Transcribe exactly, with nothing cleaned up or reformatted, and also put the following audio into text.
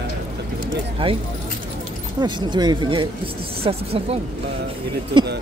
Hey? No, she didn't do anything yet. Just, just have some fun. Uh, you need to.